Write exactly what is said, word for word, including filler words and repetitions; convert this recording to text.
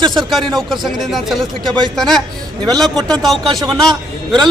ಸರ್ಕಾರಿ ನೌಕರ ಸಂಘದಿಂದ ನಾನು ಸಲ್ಲಿಸಲಿಕ್ಕೆ ಬಯಸ್ತೇನೆ. ನೀವೆಲ್ಲ ಕೊಟ್ಟಂಥ ಅವಕಾಶವನ್ನು ಇವರೆಲ್ಲ.